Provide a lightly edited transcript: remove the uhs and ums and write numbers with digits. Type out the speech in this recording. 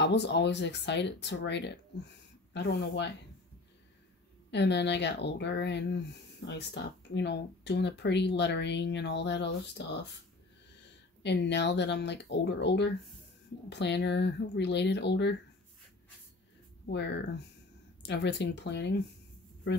I was always excited to write it. I don't know why. And then I got older and I stopped, you know, doing the pretty lettering and all that other stuff. And now that I'm like older, older, planner related older, where everything planning.